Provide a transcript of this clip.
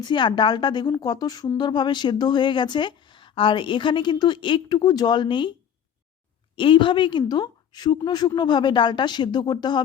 আর ডালটা দেখুন কত সুন্দরভাবে সেদ্ধ হয়ে গেছে, আর এখানে কিন্তু একটুকু জল নেই। এইভাবেই কিন্তু শুকনো শুকনোভাবে ডালটা সেদ্ধ করতে হবে।